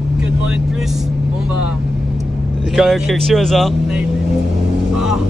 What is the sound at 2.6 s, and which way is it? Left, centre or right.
Speech, centre.